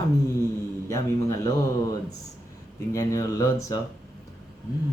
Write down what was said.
Yummy! Yummy mga lods. Tingnan nyo lods, oh.